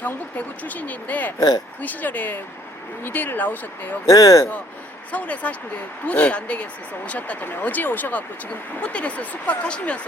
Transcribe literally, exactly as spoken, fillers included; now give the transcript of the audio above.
경북 대구 출신인데 예. 그 시절에 이대를 나오셨대요. 예. 그래서 서울에 사신데 도저히 예. 안 되겠어서 오셨다잖아요. 어제 오셔갖고 지금 호텔에서 숙박하시면서.